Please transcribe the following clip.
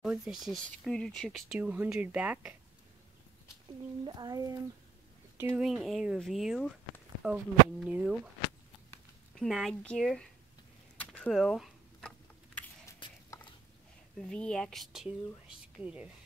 This is Scooter Tricks 200 back, and I am doing a review of my new Madd Gear Pro VX2 scooter.